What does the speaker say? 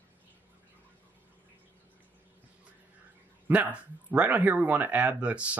Now, right on here, we want to add the